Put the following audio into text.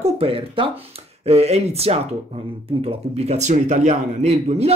Coperta. È iniziato appunto la pubblicazione italiana nel 2000.